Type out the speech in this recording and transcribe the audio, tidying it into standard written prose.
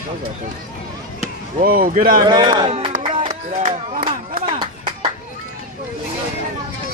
Whoa, good eye, man. Good eye. Come on, come on.